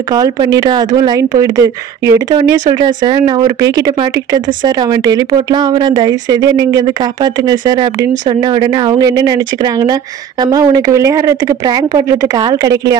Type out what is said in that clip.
கால் பண்ணிடுறா. அதுவும் லைன் போயிடுது. எடுத்த உடனே சொல்கிறா, சார் நான் ஒரு பேய்கிட்ட மாட்டிக்கிட்டது சார், அவன் டெலிபோர்ட்லாம் அவன், தயவு செய்து என்னை இங்கேருந்து காப்பாற்றுங்க சார் அப்படின்னு சொன்ன உடனே அவங்க என்ன நினச்சிக்கிறாங்கன்னா, அம்மா உனக்கு விளையாடுறதுக்கு ப்ராங்க் பண்ணுறதுக்கு ஆள் கிடைக்கலையா?